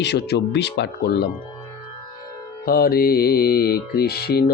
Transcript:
ও 24 পাঠ করলাম। হরে কৃষ্ণ।